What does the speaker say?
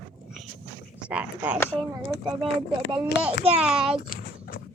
Sat guys, saya nak letak dalam beg balik guys.